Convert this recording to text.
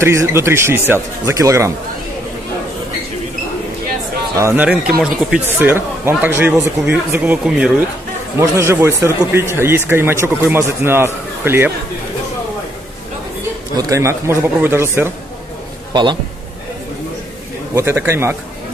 3, до 3,60 за килограмм. На рынке можно купить сыр, вам также его завакуумируют. Можно живой сыр купить, есть каймачок, какой мазать на хлеб. Вот каймак, можно попробовать даже сыр. Пала. Вот это каймак.